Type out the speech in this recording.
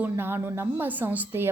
ನಾನು ನಮ್ಮ ಸಂಸ್ಥೆಯ.